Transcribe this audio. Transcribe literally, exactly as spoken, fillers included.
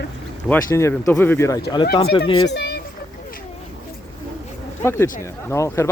Właśnie nie wiem, to wy wybierajcie, ale tam pewnie jest. Faktycznie, no herbata.